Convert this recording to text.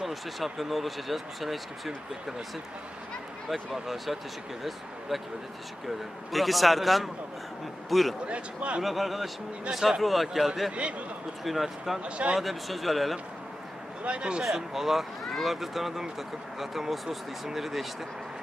Sonuçta şampiyonluğa ulaşacağız. Bu sene hiç kimse ümit beklemesin. Rakip arkadaşlar teşekkür ederiz. Rakibe de teşekkür ederim. Peki Serkan, buyurun. Burak arkadaşım misafir olarak geldi. Utku United'dan. Ona da bir söz verelim. Konuşsun. Valla yıllardır tanıdığım bir takım. Zaten Vosvos'ta isimleri değişti.